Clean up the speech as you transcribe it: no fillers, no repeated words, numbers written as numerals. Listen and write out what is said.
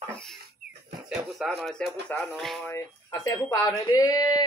แซวผู้สาวหน่อย แซวผู้สาวหน่อย อ่ะ แซวผู้บ่าวหน่อยดิ